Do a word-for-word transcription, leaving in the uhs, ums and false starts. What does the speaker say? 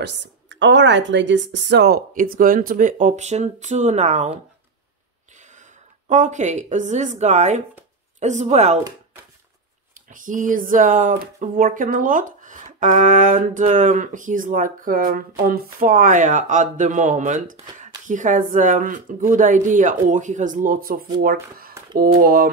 All right, ladies, so it's going to be option two now. Okay, this guy as well. He is uh, working a lot and um, he's like um, on fire at the moment. He has a um, good idea, or he has lots of work, or